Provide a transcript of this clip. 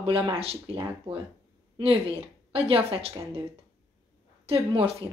Abból a másik világból. Nővér, adja a fecskendőt! Több morfinra.